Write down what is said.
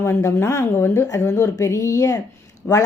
வந்தோம்னா அங்கே வந்து அது வந்து ஒரு பெரிய.